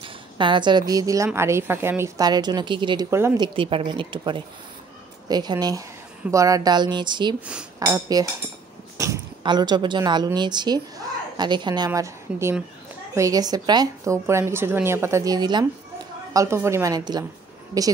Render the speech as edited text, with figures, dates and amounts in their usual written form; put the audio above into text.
নাড়াচাড়া দিয়ে দিলাম। আর এই ফাঁকে আমি ইফতারের জন্য কী কী রেডি করলাম দেখতেই পারবেন একটু পরে। তো এখানে বড়ার ডাল নিয়েছি, আর আলু চপের জন্য আলু নিয়েছি, আর এখানে আমার ডিম হয়ে গেছে প্রায়। তো উপরে আমি কিছু ধনিয়া পাতা দিয়ে দিলাম, অল্প পরিমাণে দিলাম, বেশি।